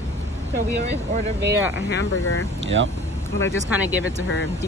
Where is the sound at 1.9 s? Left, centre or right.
Left.